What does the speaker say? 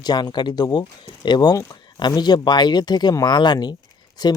জানকারি দেবো এবং আমি যে বাইরে থেকে মাল আনি সেই।